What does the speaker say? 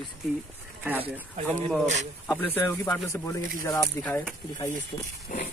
स्थिति है यहाँ पे। हम अपने सहयोगी पार्टनर से बोलेंगे कि जरा आप दिखाइए इसको।